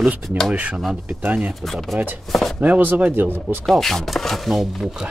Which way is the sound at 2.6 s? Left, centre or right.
Right.